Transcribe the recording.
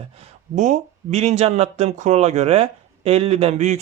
Bu birinci anlattığım kurala göre 50'den büyük.